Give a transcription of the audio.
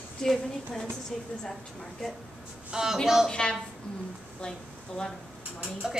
Do you have any plans to take this app to market? We don't have like a lot of money. Okay.